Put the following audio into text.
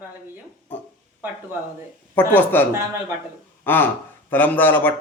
బియ్యం, పట్టు పట్టు వస్త్రాలు, తలంబ్రాల బట్టలు. తలంబ్రాల.